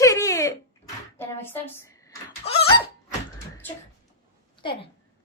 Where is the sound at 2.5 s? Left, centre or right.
Centre.